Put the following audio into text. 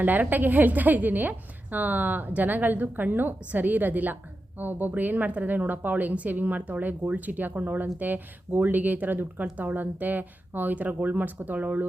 ಡೈರೆಕ್ಟಾಗಿ ಹೇಳ್ತಾ ಇದ್ದೀನಿ, ಜನಗಳದ್ದು ಕಣ್ಣು ಸರಿ ಇರೋದಿಲ್ಲ. ಒಬ್ಬೊಬ್ರು ಏನು ಮಾಡ್ತಾರೆ ಅಂದರೆ, ನೋಡಪ್ಪ ಅವಳು ಹೆಂಗೆ ಸೇವಿಂಗ್ ಮಾಡ್ತಾವಳೆ, ಗೋಲ್ಡ್ ಚೀಟಿ ಹಾಕೊಂಡವಳಂತೆ, ಗೋಲ್ಡಿಗೆ ಈ ಥರ ದುಡ್ಡು ಕಟ್ತಾವಳಂತೆ, ಈ ಥರ ಗೋಲ್ಡ್ ಮಾಡಿಸ್ಕೊತಾವಳು ಅವಳು.